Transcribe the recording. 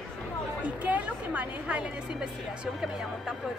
¿Y qué es lo que maneja él en esta investigación que me llamó tan poderosamente?